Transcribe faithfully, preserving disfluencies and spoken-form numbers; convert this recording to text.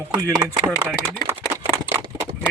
మొక్కులు చెల్లించుకోవడం జరిగింది.